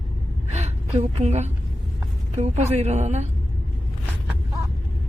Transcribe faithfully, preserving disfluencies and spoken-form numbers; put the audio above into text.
배고픈가? 배고파서 일어나나?